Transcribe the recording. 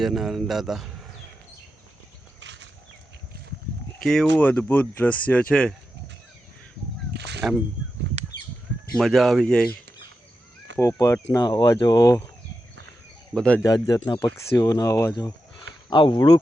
નારાયણ દાદા. કેવું અદ્ભુત દ્રશ્ય છે, એમ મજા આવી જાય. પોપટના અવાજો, બધા જાત જાતના પક્ષીઓના અવાજો, આ વૃક્ષ.